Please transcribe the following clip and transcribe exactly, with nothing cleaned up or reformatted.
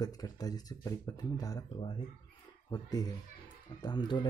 गति करता है, जिससे परिपथ में धारा प्रवाहित होती है। अतः हम दो।